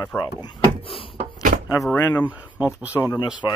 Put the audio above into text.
My problem. I have a random multiple cylinder misfire.